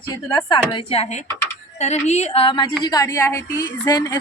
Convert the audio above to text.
तुला चालवायची आहे. तर ही माझी जी गाडी आहे ती झेन.